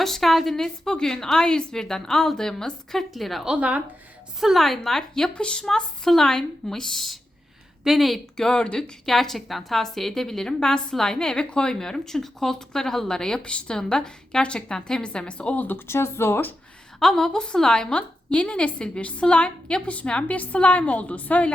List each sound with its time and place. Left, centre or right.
0.0 s a woman's voice: centre
5.3 s a woman's voice: left
5.6 s a woman's voice: centre
8.4 s a woman's voice: centre
9.0 s a woman's voice: centre
13.4 s a woman's voice: left
13.7 s a woman's voice: centre
14.8 s a woman's voice: centre
15.5 s speech: left
15.9 s speech: left
17.0 s a woman's voice: centre; by 21.5 s left